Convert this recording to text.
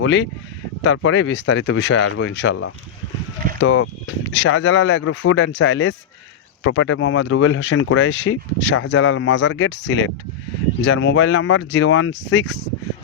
বলি, তারপরে বিস্তারিত বিষয়ে আসবো ইনশাল্লাহ। তো Shahjalal agro food and silage, proprietor Mohammad Rubel Hossain Qureshi, Shahjalal Mazar gate, Sylhet, যার মোবাইল নাম্বার 016।